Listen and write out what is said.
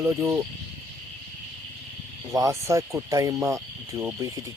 ഒരു വാട്സാപ്പ് കൂട്ടായ്മ രൂപീകരിക്കും.